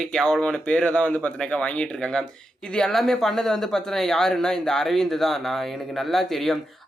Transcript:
கேவலமான பேரை தான் வந்து பார்த்தீங்கன்னாக்கா வாங்கிட்டு இருக்காங்க. இது எல்லாமே பண்ணது வந்து பார்த்தீங்கன்னா யாருன்னா இந்த அரவிந்த் தான். எனக்கு நல்லா தெரியும்.